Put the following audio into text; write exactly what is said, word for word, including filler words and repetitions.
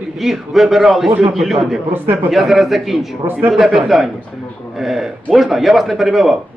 Їх вибирали сьогодні Можна питання? Люди. Просте питання. Я зараз закінчу. Просте І буде питання. Питання. Е, можна? Я вас не перебивав.